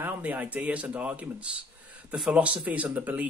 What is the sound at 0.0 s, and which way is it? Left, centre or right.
Speech, right.